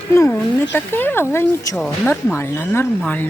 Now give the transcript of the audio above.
Ну, не таке, але нічого, нормально, нормально.